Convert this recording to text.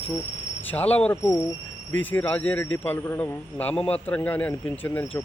చాలా వరకు బీసీ రాజారెడ్డి పాల్గొనడం నామమాత్రంగానే అనిపించిందని.